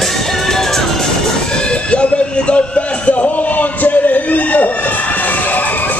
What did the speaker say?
Y'all ready to go faster? Hold on, Jada. Here we go.